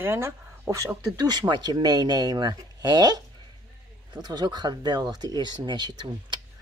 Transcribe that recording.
Rennen of ze ook de douchematje meenemen. Hè? Dat was ook geweldig, de eerste nestje toen.